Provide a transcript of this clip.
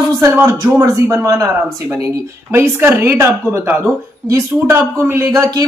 सलवार जो मर्जी बनवाना आराम से बनेगी। भाई इसका रेट आपको बता दूं, ये सूट आपको मिलेगा।